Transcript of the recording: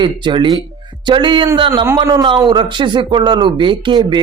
ಚಳಿ. ಚಳಿಯಿಂದ ನಮ್ಮನ್ನು ನಾವು ರಕ್ಷಿಸಿಕೊಳ್ಳಲು ಬೇಕೇ ಬೇಕು.